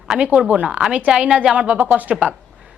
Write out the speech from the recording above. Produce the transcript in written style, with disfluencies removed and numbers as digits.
আমি করব না। আমি চাই না যে আমার বাবা কষ্ট পাক।